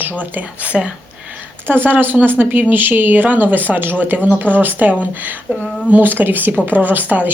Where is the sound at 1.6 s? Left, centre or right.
Right.